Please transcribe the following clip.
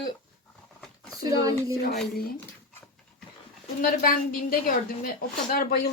Sürahili. Sürahili. Bunları ben BİM'de gördüm ve o kadar bayıldım.